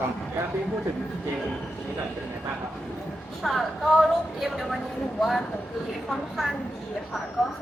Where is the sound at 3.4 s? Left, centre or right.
Centre.